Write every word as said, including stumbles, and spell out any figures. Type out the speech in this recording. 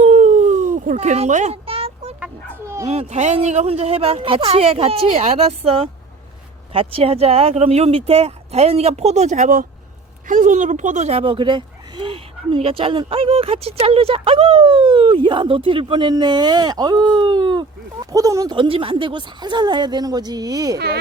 그렇게 하는 거야? 응, 다현이가 혼자 해봐. 같이 해, 같이. 알았어. 같이 하자. 그럼 요 밑에 다현이가 포도 잡어. 한 손으로 포도 잡어. 그래. 할머니가 자른, 아이고, 같이 자르자. 아이고, 야, 너 튀를 뻔했네. 아유, 포도는 던지면 안 되고 살살 놔야 되는 거지.